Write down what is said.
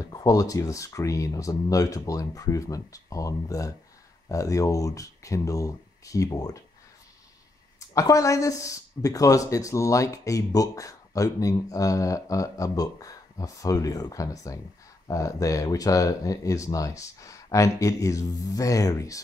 The quality of the screen was a notable improvement on the old Kindle keyboard. I quite like this because it's like a book, opening a book, a folio kind of thing there, which is nice. And it is very